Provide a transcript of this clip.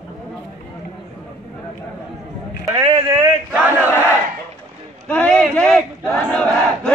दहेज एक दानव है। दहेज एक दानव है।